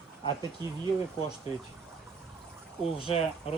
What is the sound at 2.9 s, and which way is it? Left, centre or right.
Speech, left.